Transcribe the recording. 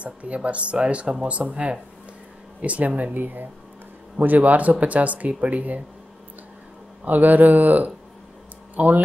सकती है। बारिश का मौसम है इसलिए हमने ली है। मुझे 1250 की पड़ी है। अगर ऑनलाइन।